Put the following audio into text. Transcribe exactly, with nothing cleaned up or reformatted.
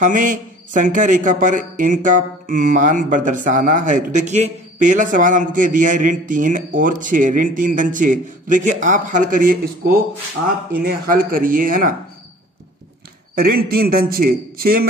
हमें संख्या रेखा पर इनका मान दर्शाना है। तो देखिए पहला सवाल हमको क्या दिया है, ऋण तीन और छः, ऋण तीन धन छः। तो देखिए आप हल करिए इसको, आप इन्हें हल करिए, है ना। ऋण तीन धन छः, छः में।